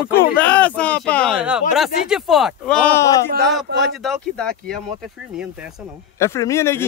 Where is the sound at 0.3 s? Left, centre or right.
Centre.